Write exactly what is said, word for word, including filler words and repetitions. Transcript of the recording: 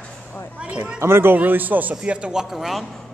All right. Okay. I'm gonna go really slow, so if you have to walk around,